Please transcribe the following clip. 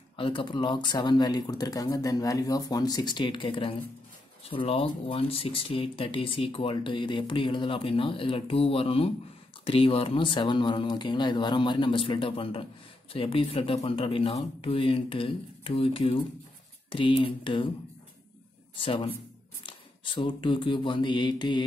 அதுக்கப்புறம் log 7 value கொடுத்துருக்காங்க. Then value of 168 கேட்குறாங்க. So log 168 that is equal to, இது எப்படி எழுதலாம் அப்படின்னா இதில் 2 வரணும், 3 வரணும், 7 வரணும். ஓகேங்களா? இது வர மாதிரி நம்ம ஸ்ப்ளிட் அப் பண்ணுறோம். ஸோ எப்படி ஸ்ப்ளிட் அப் பண்ணுறோம் அப்படின்னா 2 into 2 cube 3 into 7. So 2 cube வந்து 8.